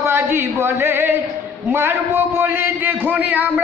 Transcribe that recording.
বাজি বলে মারবো বলে দেখুন আমরা।